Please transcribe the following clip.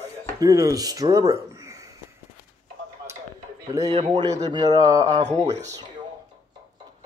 Little strawberry. Vi lägger på lite mera ansjovis.